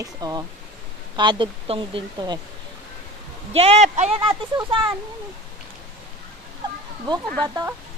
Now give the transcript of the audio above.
Oh. Kadugtong din to eh. Jeff! Ayan, Ate Susan! Buko ba to?